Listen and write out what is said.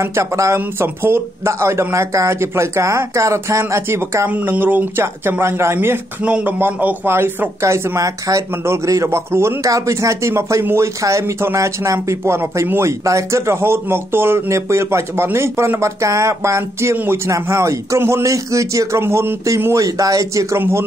ចាប់ផ្ដើមសម្ពោធដាក់ឲ្យដំណើរការជាផ្លូវការការដ្ឋានអាជីវកម្មនិងរោងចក្រចម្រាញ់រ៉ែមាសក្នុងតំបន់អូខ្វាយស្រុកកែវសីមាខេត្តមណ្ឌលគិរីរបស់ខ្លួនកាលពីថ្ងៃទី21ខែមិថុនាឆ្នាំ2021ដែលគិតរហូតមកទល់នាពេលបច្ចុប្បន្ននេះប្រតិបត្តិការបានជាង1ឆ្នាំហើយ។ ក្រុមហ៊ុននេះគឺជាក្រុមហ៊ុនទី1ដែលជាក្រុមហ៊ុន